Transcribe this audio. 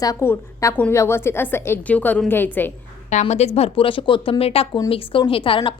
कूट टाकून व्यवस्थित असं एकजीव करून घ्यायचं आहे. त्यामध्येच भरपूर असे कोथिंबीर टाकून मिक्स करून हे सारण आपण.